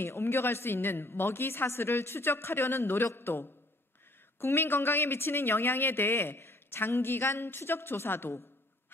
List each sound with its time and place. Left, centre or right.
0.0 s speech: left